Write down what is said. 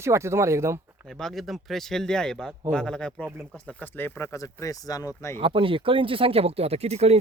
कशी वाटते तुम्हाला एकदम? नाही, बाग एकदम फ्रेश हेल्दी आहे बाग. हो. बागाला काय प्रॉब्लेम कसल्याही प्रकारचा ट्रेस जाणवत नाही. आपण हे कळींची संख्या बघतोय आता, किती कळी?